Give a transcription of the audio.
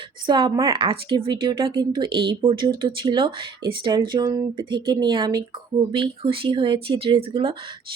So আমার আজকের ভিডিওটা কিন্তু এই পর্যন্ত ছিল। স্টাইল জোন থেকে নিয়ে আমি খুবই খুশি হয়েছি ড্রেসগুলো।